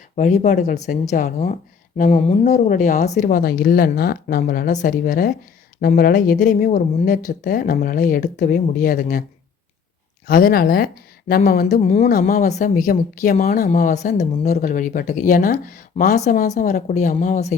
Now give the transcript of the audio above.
வழிபாடுகள் செஞ்சாலும் நம்ம முன்னோர்களுடைய ஆசீர்வாதம் இல்லைன்னா நம்மளால் சரிவர நம்மளால் எதிலையுமே ஒரு முன்னேற்றத்தை நம்மளால் எடுக்கவே முடியாதுங்க. அதனால் நம்ம வந்து 3 அமாவாசை மிக முக்கியமான அமாவாசை இந்த முன்னோர்கள் வழிபாட்டுக்கு. ஏன்னா மாதம் மாதம் வரக்கூடிய அமாவாசை.